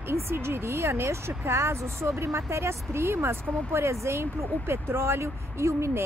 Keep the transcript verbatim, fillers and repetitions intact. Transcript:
Incidiria, neste caso, sobre matérias-primas, como, por exemplo, o petróleo e o minério.